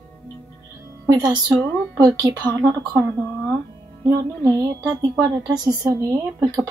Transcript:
ဝိသးစူၤ ပက့ၤဖးအီၤနီတခီနီၤ. ညီနုၢ်န့ၣ် တၢ်သံကွၢ်ဒီးတၢ်စံးဆၢန့ၣ် ပကဖ